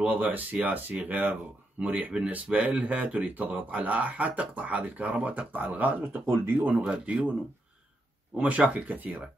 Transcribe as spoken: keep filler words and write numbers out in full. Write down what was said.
الوضع السياسي غير مريح بالنسبة لها، تريد تضغط على أحد، تقطع هذه الكهرباء، تقطع الغاز، وتقول ديون وغير ديون ومشاكل كثيرة.